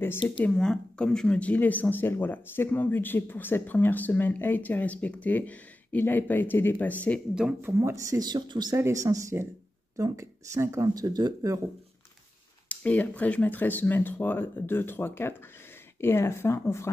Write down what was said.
C'était moins. Comme je me dis, l'essentiel, voilà, c'est que mon budget pour cette première semaine a été respecté. Il n'a pas été dépassé. Donc, pour moi, c'est surtout ça l'essentiel. Donc, 52 euros. Et après, je mettrai semaine 3, 2, 3, 4. Et à la fin, on fera